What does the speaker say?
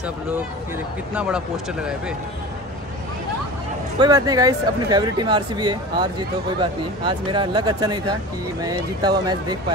सब लोग, ये देखो कितना बड़ा पोस्टर लगाए पे। कोई बात नहीं गाइस, अपनी favourite team RCB है, हार जीत हो कोई बात नहीं। आज मेरा लक अच्छा नहीं था कि मैं जीता हुआ मैच देख पाया।